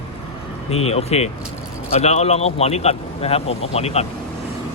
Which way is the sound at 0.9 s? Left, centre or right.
Left.